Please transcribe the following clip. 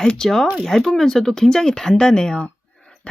얇죠? 얇으면서도 굉장히 단단해요.